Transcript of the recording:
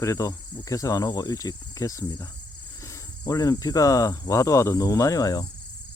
그래도 뭐 계속 안 오고 일찍 갰습니다. 원래는 비가 와도 와도 너무 많이 와요.